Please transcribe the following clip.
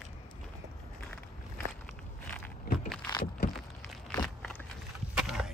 All right.